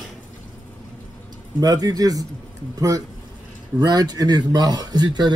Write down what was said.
Matthew just put ranch in his mouth. He tried to